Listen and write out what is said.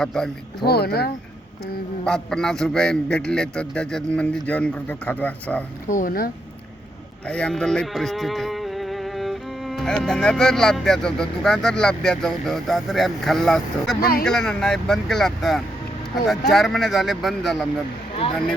खातो आम्ही थोडं हो ना. तरी. हम्म. 5-50 रुपये भेटले तर त्याच्यात म्हणजे जेवण करतो, खातो असं. हो ना. काही आमचं लई परिस्थिती आहे. आता धंद्याचाच लाभ द्यायचा होता, दुकानाचाच लाभ द्यायचा होता, तर तरी आम्ही खाल्ला असतो. आता बंद केलं ना? नाही, बंद केलं आता. आता का? 4 महिने झाले बंद झाला आमचा ते धान्य.